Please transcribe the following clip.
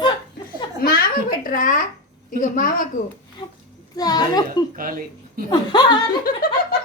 మామకు పెట్టరా, ఇక మామకు. ఖాళీ.